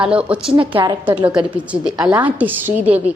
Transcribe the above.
ఓ చిన్న క్యారెక్టర్లో కనిపించింది. అలాంటి శ్రీదేవి.